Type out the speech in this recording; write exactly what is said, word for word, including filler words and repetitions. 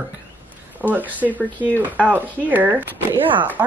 It looks super cute out here. But yeah, our